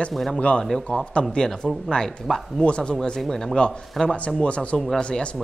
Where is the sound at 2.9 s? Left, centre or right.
Centre.